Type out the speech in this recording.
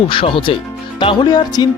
খুব সহজেই। তাহলে আর চিন্তা।